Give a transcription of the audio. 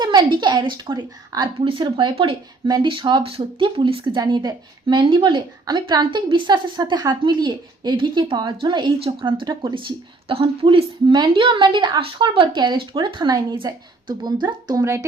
ম্যান্ডিকে arrest করে আর পুলিশের ভয়ে পড়ে ম্যান্ডি সব সত্যি পুলিশকে জানিয়ে দেয়। ম্যান্ডি বলে, আমি প্রান্তিক বিশ্বাসের সাথে হাত মিলিয়ে এভিকে পাওয়ার জন্য এই চক্রান্তটা করেছি। তখন পুলিশ ম্যান্ডি ও ম্যান্ডির আসল বরকে অ্যারেস্ট করে থানায় নিয়ে যায়। তো বন্ধুরা, তোমরা এটা